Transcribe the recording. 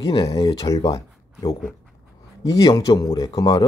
여기네. 절반. 요거. 이게 0.5래. 그 말은.